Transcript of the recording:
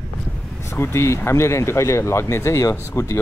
Scooty हामीले rent अहिले लग्ने चाहिँ यो स्कुटी।